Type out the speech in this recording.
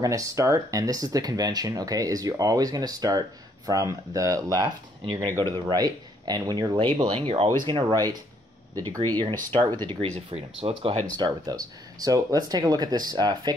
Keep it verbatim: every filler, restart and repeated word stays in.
We're gonna start, and this is the convention, okay, is you're always gonna start from the left and you're gonna go to the right. And when you're labeling, you're always gonna write the degree, you're gonna start with the degrees of freedom. So let's go ahead and start with those. So let's take a look at this uh, fixed.